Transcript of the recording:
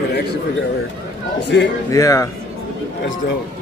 Action figure artwork. You see it? Yeah. That's dope.